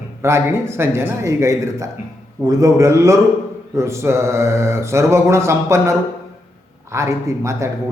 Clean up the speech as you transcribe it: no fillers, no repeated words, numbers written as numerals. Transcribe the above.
ರಾಗಿಣಿ, ಸಂಜನಾ, ಈಗ ಐದೃತ. ಉಳಿದವರೆಲ್ಲರೂ ಸರ್ವಗುಣ ಸಂಪನ್ನರು. ಆ ರೀತಿ ಮಾತಾಡ್ಕೊಂಡು.